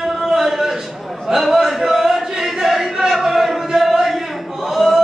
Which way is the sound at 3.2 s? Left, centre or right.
Centre.